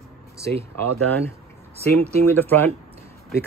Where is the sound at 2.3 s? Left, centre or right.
Centre.